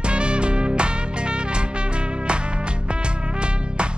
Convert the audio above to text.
(no speech)